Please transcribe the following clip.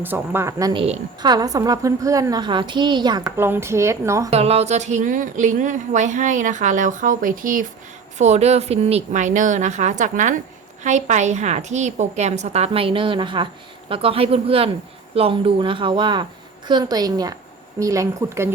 2 บาทนั่นเองค่ะ และสำหรับเพื่อนๆนะคะ ที่อยากลอง test เนาะเดี๋ยวเราจะทิ้งลิงก์ไว้ให้นะคะ แล้วเข้าไปที่โฟลเดอร์ Phoenix Miner นะคะ จากนั้นให้ไปหาที่โปรแกรม Start Miner นะคะ แล้วก็ให้เพื่อนๆลองดูนะคะว่าเครื่องตัวเองเนี่ยมีแรงขุดกัน